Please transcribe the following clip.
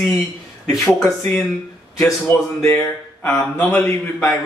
See, the focusing just wasn't there. Normally with my